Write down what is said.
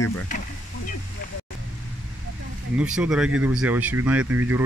Ну все, дорогие друзья, в общем, на этом видеоролик.